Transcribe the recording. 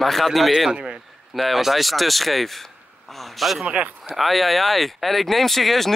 Maar hij gaat niet meer in. Nee, want hij is te scheef. Buig hem recht. Ai, ai, ai. En ik neem serieus nu.